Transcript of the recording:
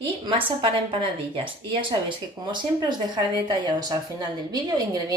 Y masa para empanadillas. Y ya sabéis que como siempre os dejaré detallados al final del vídeo ingredientes.